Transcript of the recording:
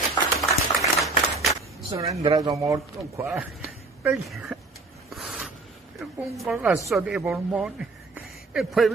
Sono entrato morto qua perché un collasso dei polmoni e poi.